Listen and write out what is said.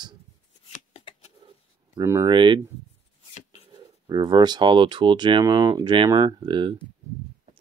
Remoraid. Reverse Holo Tool Jammer.